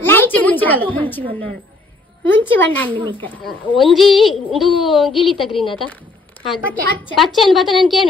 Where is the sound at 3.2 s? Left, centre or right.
Centre.